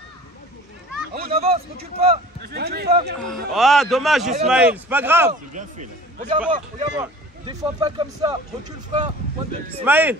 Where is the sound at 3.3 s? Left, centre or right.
Centre.